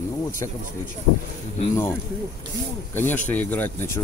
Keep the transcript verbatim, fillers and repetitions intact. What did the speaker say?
Ну, вот, в всяком случае. Но, конечно, играть на чужом.